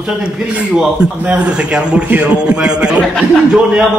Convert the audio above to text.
दूसरे दिन फिर यही हुआ, मैं उधर से कैरम बोर्ड खेल रहा हूँ, मैं जो नया।